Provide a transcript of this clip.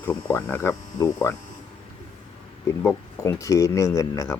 ชมก่อนนะครับ ดูก่อน เป็นบล็อกคงเคเนื้อเงินนะครับ